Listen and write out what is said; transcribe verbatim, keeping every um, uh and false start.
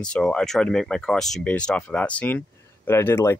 So I tried to make my costume based off of that scene, but I did like